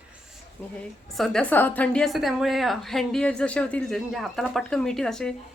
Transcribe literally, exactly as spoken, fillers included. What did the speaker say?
आणि हे सध्या स थंडी असते, त्यामुळे हँडी जसे होतील, म्हणजे हाताला पटकन मिळतील असे.